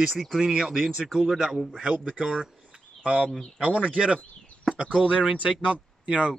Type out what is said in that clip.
Obviously cleaning out the intercooler, that will help the car. I want to get a cold air intake, not, you know,